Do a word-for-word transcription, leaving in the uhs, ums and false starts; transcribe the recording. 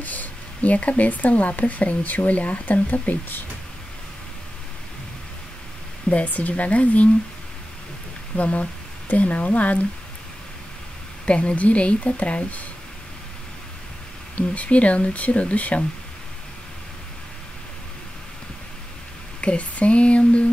E a cabeça lá pra frente, o olhar tá no tapete. Desce devagarzinho. Vamos alternar o lado. Perna direita atrás. Inspirando, tirou do chão. Crescendo.